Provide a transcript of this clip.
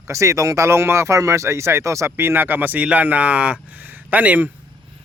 Kasi itong talong, mga farmers, ay isa ito sa pinakamasila na tanim.